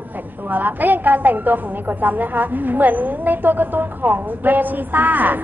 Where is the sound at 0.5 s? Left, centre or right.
Right.